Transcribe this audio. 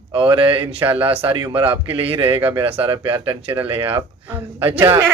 और इंशाल्लाह सारी उम्र आपके लिए ही रहेगा मेरा सारा प्यार, टेंशन न लें आप। अच्छा।